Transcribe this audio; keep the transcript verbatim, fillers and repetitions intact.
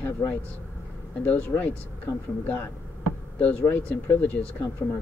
Have rights, and those rights come from God. Those rights and privileges come from our